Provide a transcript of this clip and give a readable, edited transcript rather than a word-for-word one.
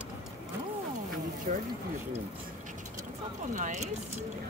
Oh. They charge you for your boots. That's awful nice.